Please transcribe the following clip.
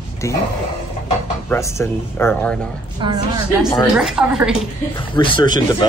D, rest and, or R&R. R&R, rest and recovery. Research and development.